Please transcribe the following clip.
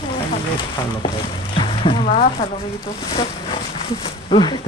Ahí déjalo, pues. No, bájalo, amiguito. Uy.